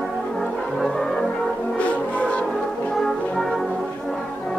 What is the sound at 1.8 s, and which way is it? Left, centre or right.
Brass instrument, centre.